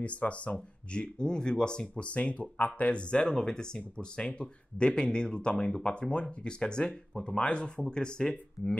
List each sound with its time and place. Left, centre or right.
0.0 s speech: left